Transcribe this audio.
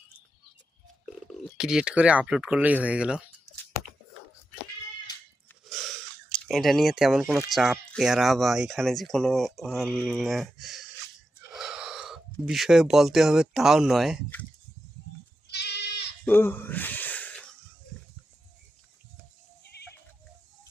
Create করে upload করলেই হয়ে গেল। এটা নিয়ে তেমন কোনো চাপ, প্যারা বা এখানে যে কোনো বিষয়ে বলতে হবে তাও নয়।